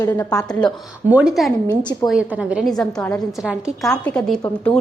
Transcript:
ఉన్న పాత్రలో మోనితాని మించిపోయే తన విలనిజంతో అలరించడానికి కార్తీక దీపం 2.